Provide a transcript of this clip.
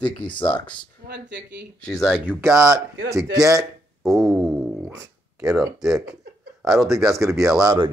Dickie Socks. Come on, Dickie. She's like, you got to get... Oh, get up, Dick. I don't think that's going to be allowed on